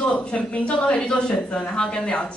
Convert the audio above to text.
民众都可以去做选择，然后跟了解。